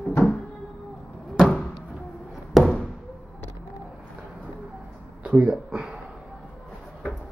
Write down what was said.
トイレ。